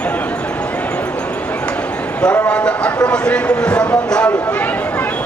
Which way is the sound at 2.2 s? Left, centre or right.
Centre.